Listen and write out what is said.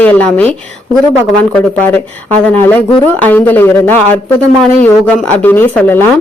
எல்லாமே குரு பகவான் கொடுப்பாரு. அதனால குரு 5ல இருந்தா அற்புதமான யோகம் அப்படின்னு சொல்லலாம்.